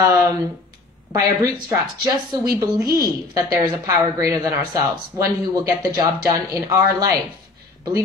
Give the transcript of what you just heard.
By our bootstraps, just so we believe that there is a power greater than ourselves, one who will get the job done in our life. Believe.